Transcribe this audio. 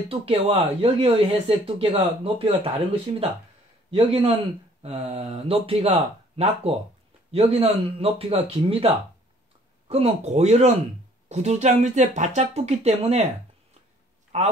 두께와 여기의 회색 두께가 높이가 다른 것입니다. 여기는 높이가 낮고 여기는 높이가 깁니다. 그러면 고열은 구두장 밑에 바짝 붙기 때문에.